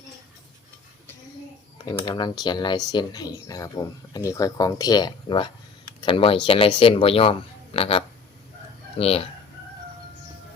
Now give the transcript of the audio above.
เพิ่นกำลังเขียนลายเส้นให้นะครับผม อันนี้ค่อยของแท้เพิ่นว่า คันบ่ให้เขียนลายเส้นบ่ยอมนะครับ เนี่ย